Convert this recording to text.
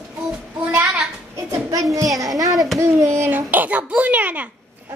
Banana. It's a banana, not a banana. It's a banana.